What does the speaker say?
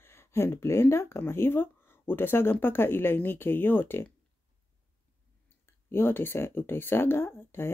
Hand blender kama hivyo, utasaga mpaka ilainike yote yote, utaisaga.